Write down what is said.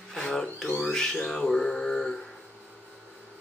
Outdoor shower.